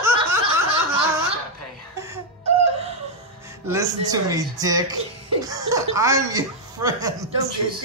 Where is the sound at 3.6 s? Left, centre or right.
Centre.